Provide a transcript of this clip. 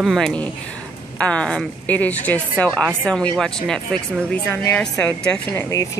Money. It is just so awesome. We watch Netflix movies on there, so definitely if you